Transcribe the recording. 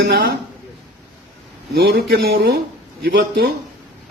100ಕ್ಕೆ 100 ಇವತ್ತು.